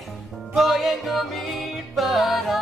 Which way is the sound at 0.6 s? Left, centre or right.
Centre.